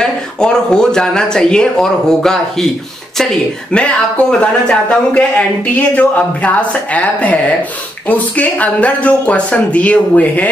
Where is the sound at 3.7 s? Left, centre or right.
Centre.